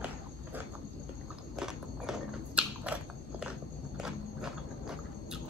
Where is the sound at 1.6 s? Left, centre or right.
Centre.